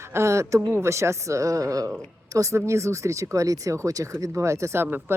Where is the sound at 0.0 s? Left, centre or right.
Right.